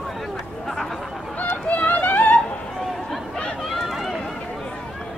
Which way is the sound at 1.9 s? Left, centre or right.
Left.